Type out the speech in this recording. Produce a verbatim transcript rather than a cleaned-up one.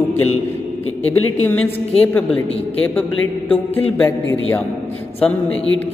Kill. Ability means capability, capability to kill bacteria. Some it.